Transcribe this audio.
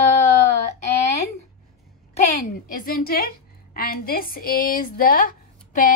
N, pen, isn't it? And this is the pen.